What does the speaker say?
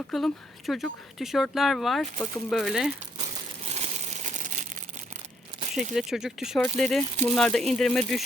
Bakalım, çocuk tişörtler var. Bakın böyle. Şu şekilde çocuk tişörtleri. Bunlar da indirime düşmüş.